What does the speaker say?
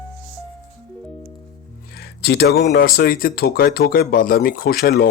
চিটাগং নার্সারিতে থোকায় থোকায় বাদামি খোসায়।